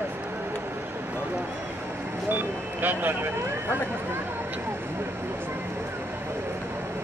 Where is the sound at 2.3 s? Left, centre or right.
Right.